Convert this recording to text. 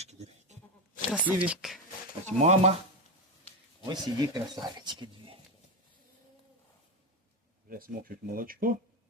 Красавчик. Ось мама. Ось її красавички дві. Вже смокчуть молочко.